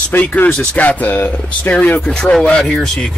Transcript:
Speakers. It's got the stereo control out here so you can